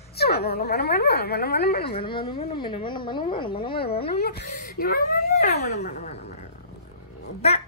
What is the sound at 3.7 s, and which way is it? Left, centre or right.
Speech, left.